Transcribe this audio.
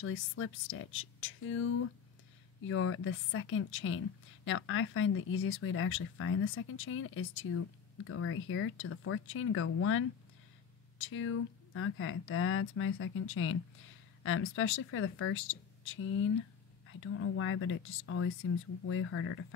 Slip stitch to the second chain. Now I find the easiest way to actually find the second chain is to go right here to the fourth chain and go 1, 2, okay, that's my second chain. Especially for the first chain, I don't know why, but it just always seems way harder to find.